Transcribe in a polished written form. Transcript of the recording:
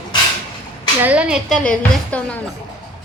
ಎಲ್ಲನೂ ಎತ್ತಲ್ಲಿ ಎದುರಿಸ್ತವ್ ನಾನು.